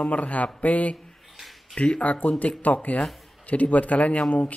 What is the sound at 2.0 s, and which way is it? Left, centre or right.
Speech, left.